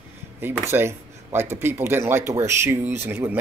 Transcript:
He would say, like, the people didn't like to wear shoes, and he would